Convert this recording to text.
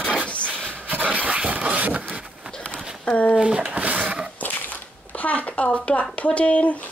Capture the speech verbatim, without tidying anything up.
Um, pack of black pudding.